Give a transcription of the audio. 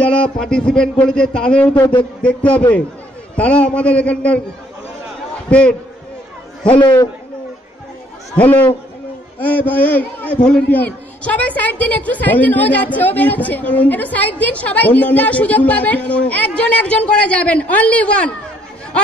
যারা পার্টিসিপেন্ট করেছে তাদেরও তো দেখতে হবে, তারা আমাদের এখানকার পেট। হ্যালো হ্যালো, এই ভাই, এই ভলেন্টিয়ার, সবাই সাইড দিন, একটু সাইড দিন, ও যাচ্ছে, ও বেরোচ্ছে, একটু সাইড দিন, সবাই গিফট দেওয়ার সুযোগ পাবেন, একজন একজন করে যাবেন, অনলি ওয়ান।